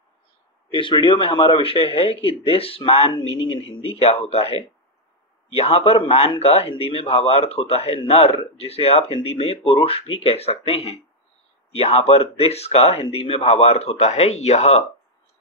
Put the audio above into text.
इस वीडियो में हमारा विषय है कि this man meaning in Hindi क्या होता है। यहाँ पर मैन का हिंदी में भावार्थ होता है नर, जिसे आप हिंदी में पुरुष भी कह सकते हैं। यहाँ पर दिस का हिंदी में भावार्थ होता है यह।